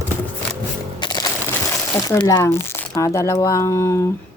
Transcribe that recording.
Ito lang. Dalawang